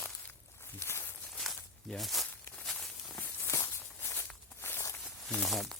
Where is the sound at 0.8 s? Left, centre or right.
Left.